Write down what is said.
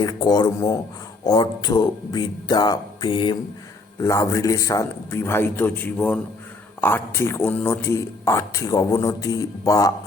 কর্ম, অর্থ, বিদ্যা, প্রেম, লাভ রিলেশান, বিবাহিত জীবন, আর্থিক উন্নতি, আর্থিক অবনতি বা।